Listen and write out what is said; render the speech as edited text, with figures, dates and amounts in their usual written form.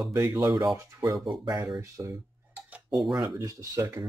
big load off 12 volt battery, so won't run it but just a second.